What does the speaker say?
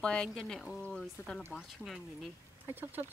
ពែងទៀតនេះអូយសុទ្ធតែរបស់ឆ្ងាញ់នេះហើយឈប់ឈប់។